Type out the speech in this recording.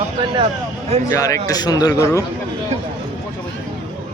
এই যে আরেকটা সুন্দর গরু।